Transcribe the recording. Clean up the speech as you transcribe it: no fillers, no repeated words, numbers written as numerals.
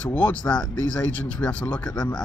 Towards that, these agents, we have to look at them.